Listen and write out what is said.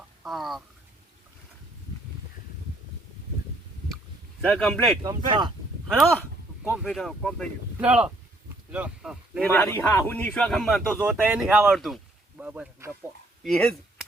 હા. Sir, complete. હા, hello, કોમ થઈ ગયું, કોમ થઈ ગયું. લેડો. લો. હા, લે. મારી હાહુની શોખ, મને તો જોતા નહીં આવડતું. બરાબર, ગપ્પો. એ જ.